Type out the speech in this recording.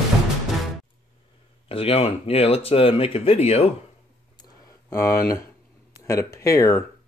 How's it going? Yeah, let's make a video on how to pair.